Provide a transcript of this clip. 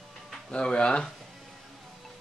There we are.